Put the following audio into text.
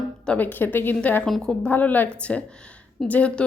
তবে খেতে কিন্তু এখন খুব ভালো লাগছে। যেহেতু।